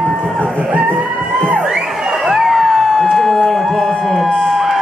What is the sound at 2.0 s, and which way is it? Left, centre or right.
Crowd, centre.